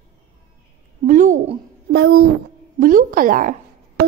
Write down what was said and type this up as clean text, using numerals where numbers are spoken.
Blue. Blue. Blue color.